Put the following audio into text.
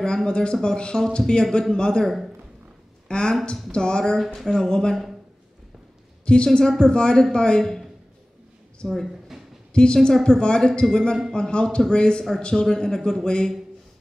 Grandmothers about how to be a good mother, aunt, daughter, and a woman. Teachings are provided to women on how to raise our children in a good way.